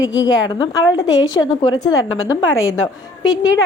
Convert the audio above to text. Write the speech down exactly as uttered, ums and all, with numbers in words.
ഇരിക്കുകയാണെന്നും അവളുടെ ദേഷ്യം ഒന്ന് കുറച്ചു തരണമെന്നും പറയുന്നു. പിന്നീട്.